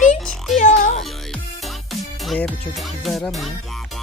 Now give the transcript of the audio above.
Çıkıyor. Bu çocuk bizi aramıyor.